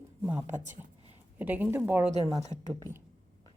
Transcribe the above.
মাপ আছে। এটা কিন্তু বড়দের মাথার টুপি।